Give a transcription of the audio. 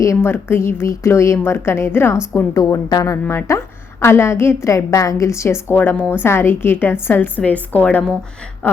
ఏం వర్క్, ఈ వీక్లో ఏం వర్క్ అనేది రాసుకుంటూ ఉంటానన్నమాట. అలాగే థ్రెడ్ బ్యాంగిల్స్ చేసుకోవడము, శారీకి టెసల్స్ వేసుకోవడము.